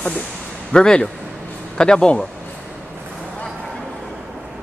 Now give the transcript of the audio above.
Cadê? Vermelho, cadê a bomba?